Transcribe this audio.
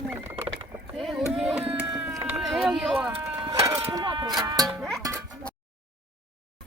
네, 어디요? 대영이 와. 앞으로 가.